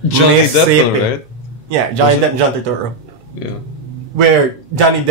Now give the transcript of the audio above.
Johnny Depp, right? Yeah, Johnny Depp and John Turturro. Yeah. Where Johnny